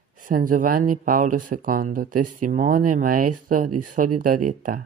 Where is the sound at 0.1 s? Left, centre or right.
Right.